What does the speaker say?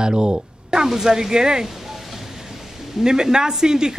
Tambuza bigere n'asindika.